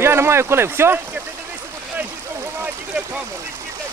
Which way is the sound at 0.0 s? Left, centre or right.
Right.